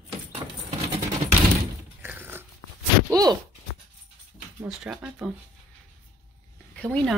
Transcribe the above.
Ooh, almost dropped my phone. Can we not?